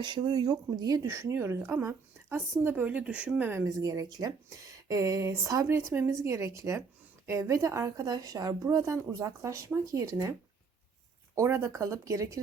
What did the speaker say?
Karşılığı yok mu diye düşünüyoruz ama aslında böyle düşünmememiz gerekli. Sabretmemiz gerekli. Ve de arkadaşlar buradan uzaklaşmak yerine orada kalıp gerekirse